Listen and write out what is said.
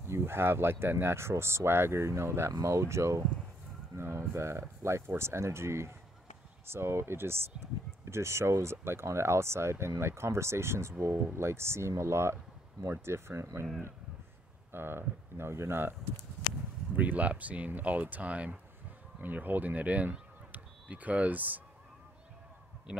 You have like that natural swagger, you know, that mojo, you know, that life force energy. So it just shows like on the outside, and like conversations will like seem a lot more different when you know, you're not relapsing all the time, when you're holding it in, because you